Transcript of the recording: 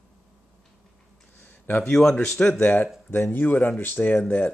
Now, if you understood that, then you would understand that